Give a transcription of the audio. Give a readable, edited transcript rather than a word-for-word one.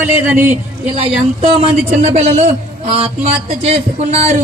లేదని ఇలా ఎంతో మంది చిన్నపిల్లలు ఆత్మహత్య చేసుకున్నారు.